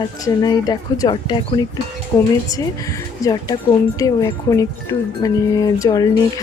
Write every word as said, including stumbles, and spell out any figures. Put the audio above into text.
যাচ্ছে না। এই দেখো, জ্বরটা এখন একটু কমেছে। জ্বরটা কমতে ও এখন একটু মানে জল নিয়ে।